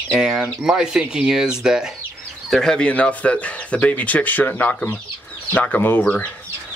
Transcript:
And my thinking is that they're heavy enough that the baby chicks shouldn't knock them over.